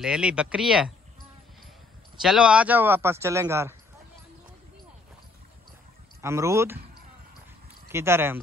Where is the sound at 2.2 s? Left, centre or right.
Centre.